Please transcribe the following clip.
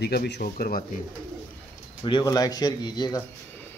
का भी शौक करवाते हैं। वीडियो को लाइक शेयर कीजिएगा।